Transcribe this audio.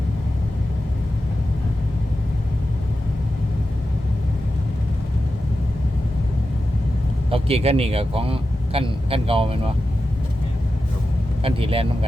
ตอกกี้คันนี้ก็ของคันเก่าแม่นบ่ คันที่แล่นนำกัน